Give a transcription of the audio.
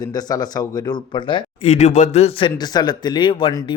ഇതിന്റെ സ്ഥല സൗകര്യം ഉൾപ്പെടെ 20 സെൻറ്റ് സ്ഥലത്തിൽ വണ്ടി.